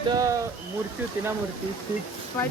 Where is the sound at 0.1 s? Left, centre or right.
Centre.